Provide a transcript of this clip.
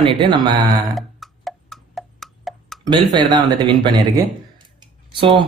பண்ணிட்டு நம்ம பெல்ஃபயர் தான் வந்துட்டு வின் பண்ணியிருக்கு. ஸோ